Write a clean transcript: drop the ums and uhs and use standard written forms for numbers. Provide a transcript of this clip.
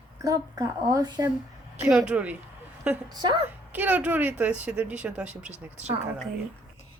Kropka 8. Kilojuli. Co? Kilojuli to jest 78,3 kalorie. Okej.